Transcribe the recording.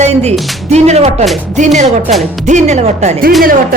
అయింది. దీన్ని నిలగొట్టాలి, దీన్ని నిలగొట్టాలి, దీన్ని నిలగొట్టాలి, దీన్ని నిలగొట్టాలి.